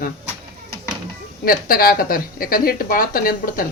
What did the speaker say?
ಮೆತ್ತಗೆ ಹಾಕತ್ತವ್ರಿ, ಯಾಕಂದ್ರೆ ಹಿಟ್ಟು ಭಾಳ ನೆಂದ್ಬಿಡ್ತಲ್ಲ.